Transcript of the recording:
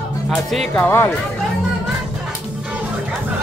Así, cabal.